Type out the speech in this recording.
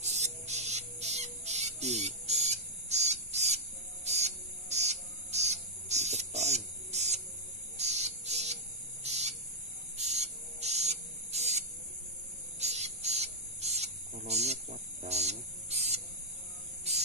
Ini. Cepat. Kolornya kuat banget.